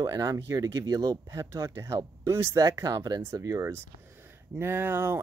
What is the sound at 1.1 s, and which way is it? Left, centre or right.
Speech, right.